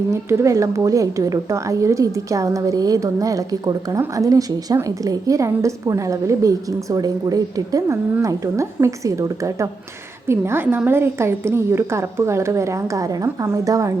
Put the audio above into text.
കഴിഞ്ഞിട്ടൊരു വെള്ളം പോലെ ആയിട്ട് വരും കേട്ടോ. ആ ഒരു രീതിക്കാവുന്നവരെ ഇതൊന്ന് ഇളക്കി കൊടുക്കണം. അതിനുശേഷം ഇതിലേക്ക് 2 സ്പൂൺ അളവിൽ ബേക്കിംഗ് സോഡയും കൂടെ ഇട്ടിട്ട് നന്നായിട്ടൊന്ന് മിക്സ് ചെയ്ത് കൊടുക്കുക കേട്ടോ. പിന്നെ നമ്മളെ കഴുത്തിന് ഈ ഒരു കറുപ്പ് കളർ വരാൻ കാരണം അമിതവണ്ണം.